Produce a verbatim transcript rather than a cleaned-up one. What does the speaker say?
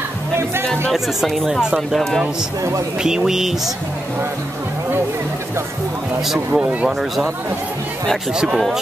It's the Sunnylands Sun Devils, Pee Wees, Super Bowl runners-up. Actually, Super Bowl.